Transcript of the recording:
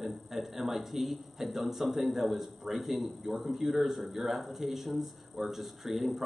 at MIT had done something that was breaking your computers or your applications or just creating